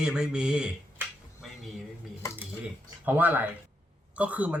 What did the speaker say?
ไม่มี ไม่มี ไม่มี ไม่มี เพราะว่าอะไร ก็คือมัน